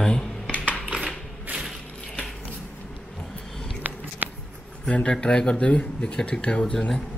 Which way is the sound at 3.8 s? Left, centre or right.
Right.